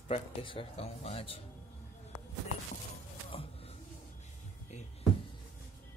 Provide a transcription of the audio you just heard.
Practice करता हूँ आज।